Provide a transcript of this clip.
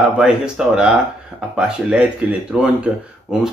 Vai restaurar a parte elétrica e eletrônica, vamos